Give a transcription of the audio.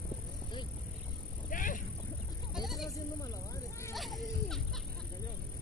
No estás haciendo malabares.